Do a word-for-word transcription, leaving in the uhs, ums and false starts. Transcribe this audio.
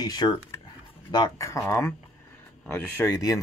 T shirt dot com. I'll just show you the inside.